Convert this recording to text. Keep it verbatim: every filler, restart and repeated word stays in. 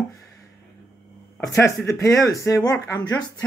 I've tested the payouts, they work. I'm just